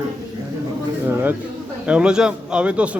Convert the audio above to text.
Evet. Erol Hocam afiyet olsun.